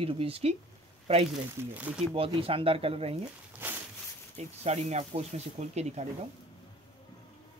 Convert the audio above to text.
Rupees की price रहती है। देखिए बहुत ही शानदार कलर रहेंगे। एक साड़ी मैं आपको इसमें से खोल के दिखा देता हूँ।